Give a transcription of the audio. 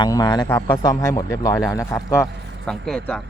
พังมานะครับ ก็ซ่อมให้หมดเรียบร้อยแล้วนะครับ ก็สังเกตจาก